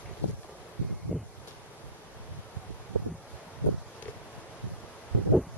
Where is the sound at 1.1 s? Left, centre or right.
Left.